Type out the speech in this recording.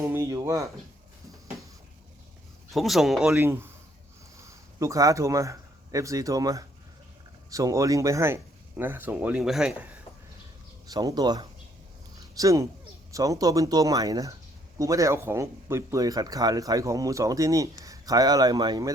มีอยู่ว่า ผมส่ง O-ring ลูกค้าโทรมา FC โทรมา ส่ง O-ring ไปให้นะ ส่ง O-ring ไปให้สองตัว ซึ่งสองตัวเป็นตัวใหม่นะ กูไม่ได้เอาของเปื่อยๆขาดๆหรือขายของมือสองที่นี่ ขายอะไรใหม่ไม่